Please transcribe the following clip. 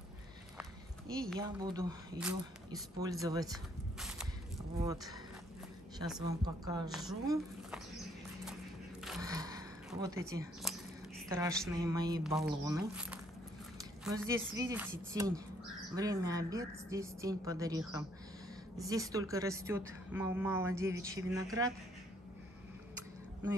И я буду ее использовать. Вот. Сейчас вам покажу. Вот эти страшные мои баллоны. Но здесь, видите, тень. Время обед, здесь тень под орехом. Здесь только растет мало-мало девичий виноград. Но